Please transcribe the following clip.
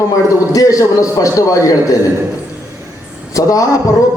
ಮಾಡಿದ ಉದ್ದೇಶವನ್ನು ಸ್ಪಷ್ಟವಾಗಿ ಹೇಳ್ತೇನೆ. ಸದಾ.